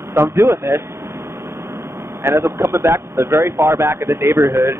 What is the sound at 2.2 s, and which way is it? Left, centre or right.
Speech, right.